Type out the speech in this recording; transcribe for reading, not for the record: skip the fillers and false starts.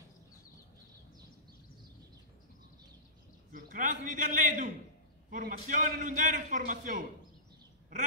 Zur Kranzniederlegung, Formationen und Ehrenformation.